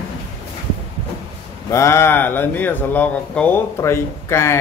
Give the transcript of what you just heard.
បាទឥឡូវនេះសឡកកោត្រីកែ។